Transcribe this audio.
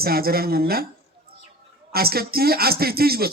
আজরান মোল্লা আজ থেকে 30 বছর।